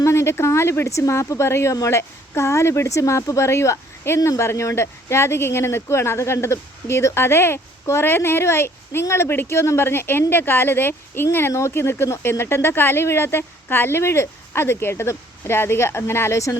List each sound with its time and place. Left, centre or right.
0.0 s speech: left